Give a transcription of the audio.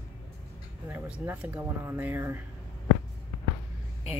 And there was nothing going on there.